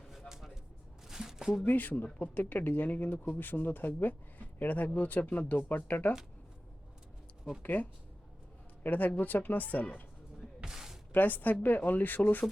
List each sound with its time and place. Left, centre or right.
0.1 s music: centre
1.0 s a sound: centre
1.6 s speech: left
7.6 s speech: left
10.6 s a sound: centre
11.1 s speech: left